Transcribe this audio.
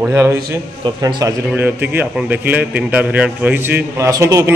ବଢ଼ିଆ ରହିଛି। ତ ଫ୍ରେଣ୍ଡସ୍, ଆଜିର ଭିଡ଼ିଓ ଏତିକି। ଆପଣ ଦେଖିଲେ ତିନିଟା ଭେରିଆଣ୍ଟ ରହିଛି। ଆସନ୍ତୁ।